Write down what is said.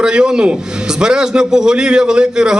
Району збережено поголів'я великої.